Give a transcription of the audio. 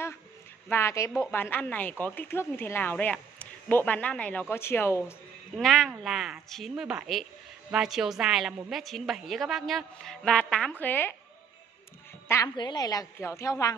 Và cái bộ bàn ăn này có kích thước như thế nào đây ạ? Bộ bàn ăn này nó có chiều ngang là 97 và chiều dài là 1m97 nhé các bác nhá. Và 8 khế. 8 khế này là kiểu theo hoàng.